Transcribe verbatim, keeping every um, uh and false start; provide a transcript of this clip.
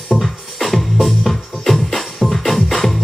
(no speech)